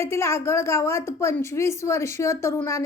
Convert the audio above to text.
येथील आगळ गावात 25 वर्षीय तरुणाने.